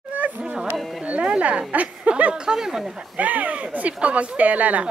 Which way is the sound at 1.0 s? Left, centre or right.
Right.